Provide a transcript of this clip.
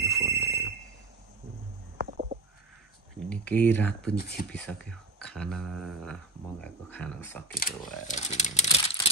फोनमा हेरौँ। निकै रात पनि छिपिसक्यो। खाना मगाएको खाना सकेको भएर चाहिँ यहाँनिर।